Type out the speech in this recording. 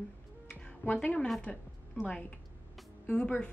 One thing I'm gonna have to like uber